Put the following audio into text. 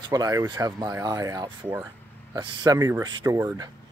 That's what I always have my eye out for, a semi-restored.